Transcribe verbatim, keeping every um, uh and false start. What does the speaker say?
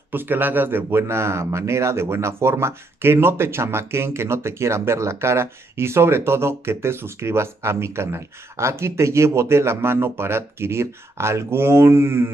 Pues que la hagas de buena manera, de buena forma, que no te chamaquen, que no te quieran ver la cara y sobre todo que te suscribas a mi canal. Aquí te llevo de la mano para adquirir algún